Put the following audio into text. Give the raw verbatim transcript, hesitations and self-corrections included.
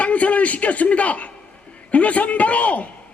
당선을 시켰습니다. 그것은 바로